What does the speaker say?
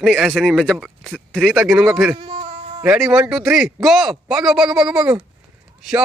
नहीं ऐसे नहीं, मैं जब 3 तक गिनूंगा फिर। रेडी 1 2 3 गो, भागो भागो भागो भागो।